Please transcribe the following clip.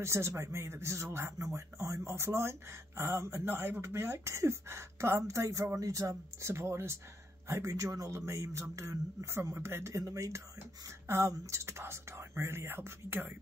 It says about me that this is all happening when I'm offline and not able to be active. But thank you for everyone who's supported us. I hope you're enjoying all the memes I'm doing from my bed in the meantime. Just to pass the time, really, it helps me go.